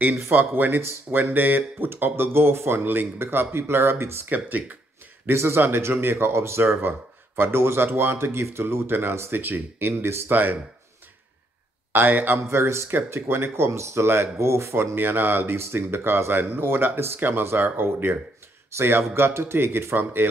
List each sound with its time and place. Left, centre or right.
0.3 s speech: right
5.2 s speech: right
6.7 s speech: right
10.3 s speech: right
11.9 s speech: right
12.4 s speech: right